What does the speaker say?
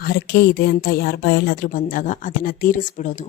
ಹರಕೆ ಇದೆ ಅಂತ ಯಾರ ಬಾಯಲ್ಲಾದರೂ ಬಂದಾಗ ಅದನ್ನು ತೀರಿಸ್ಬಿಡೋದು.